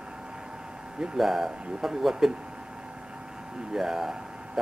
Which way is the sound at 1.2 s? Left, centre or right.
Centre.